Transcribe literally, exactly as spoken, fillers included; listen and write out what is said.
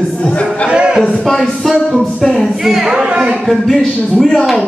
Despite circumstances and conditions, we all